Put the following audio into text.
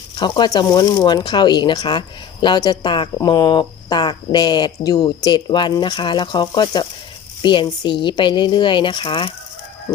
เขาก็จะม้วนๆเข้าอีกนะคะ เราจะตากหมอกตากแดดอยู่ 7 วันนะคะ แล้วเขาก็จะเปลี่ยนสีไปเรื่อยๆนะคะ